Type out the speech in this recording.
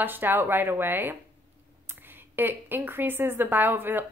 Flushed out right away. It increases the